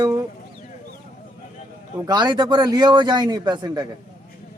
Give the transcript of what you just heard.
ও গাড়িতে করে নিয়েও যায়নি পেশেন্টটাকে।